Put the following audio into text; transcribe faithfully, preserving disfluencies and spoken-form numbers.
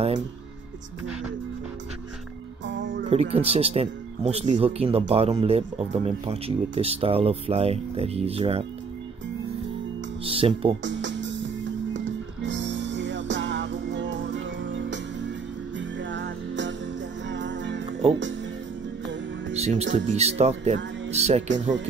Time. Pretty consistent, mostly hooking the bottom lip of the Menpachi with this style of fly that he's wrapped. Simple. Oh, seems to be stuck. That second hook.